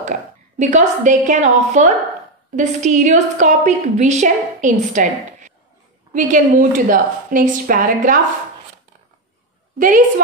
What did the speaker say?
Because they can offer the stereoscopic vision instead. We can move to the next paragraph. There is